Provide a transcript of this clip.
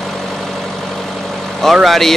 Alrighty,